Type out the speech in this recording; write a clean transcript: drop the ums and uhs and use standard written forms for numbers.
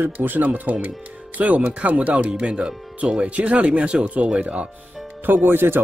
不是那么透明，所以我们看不到里面的座位。其实它里面是有座位的啊，透过一些角。